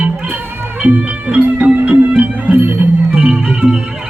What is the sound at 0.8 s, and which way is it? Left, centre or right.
Music, right.